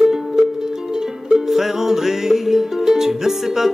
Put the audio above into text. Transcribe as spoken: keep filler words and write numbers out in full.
Frère André, tu ne sais pas.